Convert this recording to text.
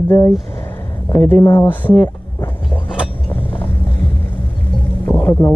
Každý má vlastně pohled na